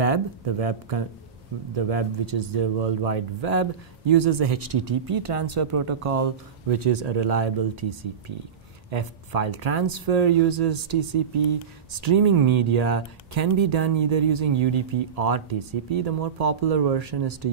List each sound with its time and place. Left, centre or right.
0.0 s speech: right